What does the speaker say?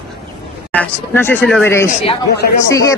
No sé si lo veréis. Sigue.